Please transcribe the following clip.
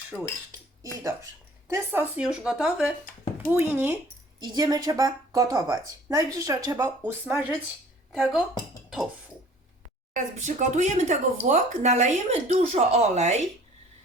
3 łyżki. I dobrze. Ten sos już gotowy. Później idziemy, trzeba gotować. Najpierw trzeba usmażyć tego tofu. Teraz przygotujemy tego wok, nalejemy dużo olej.